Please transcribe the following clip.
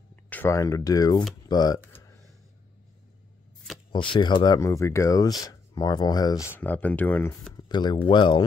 trying to do, but we'll see how that movie goes. Marvel has not been doing really well.